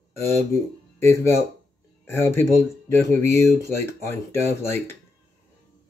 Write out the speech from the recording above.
It's about how people just review, like, on stuff, like,